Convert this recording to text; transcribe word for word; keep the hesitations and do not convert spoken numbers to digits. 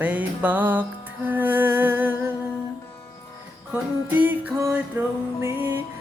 ไปบอกเธอ คนที่คอยตรงนี้